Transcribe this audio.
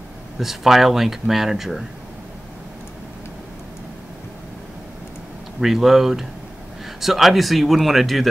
This FileLink manager. Reload. So obviously you wouldn't want to do